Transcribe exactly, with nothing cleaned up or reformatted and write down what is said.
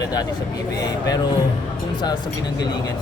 Dati sa P B A. Pero kung sa, sa pinanggalingan,